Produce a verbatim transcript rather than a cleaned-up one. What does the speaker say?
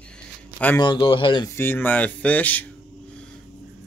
I'm gonna go ahead and feed my fish.